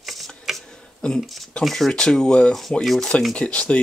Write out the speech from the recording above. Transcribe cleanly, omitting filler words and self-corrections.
And contrary to what you would think, it's the